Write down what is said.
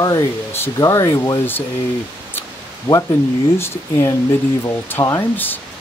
Segari was a weapon used in medieval times.